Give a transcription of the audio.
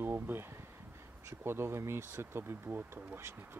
Byłoby przykładowe miejsce, to by było to właśnie tu.